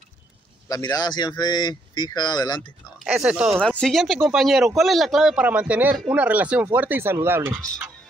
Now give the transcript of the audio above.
La mirada siempre fija adelante. No, Eso es todo. Siguiente compañero, ¿cuál es la clave para mantener una relación fuerte y saludable?